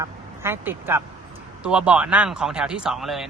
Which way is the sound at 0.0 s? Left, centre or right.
Centre.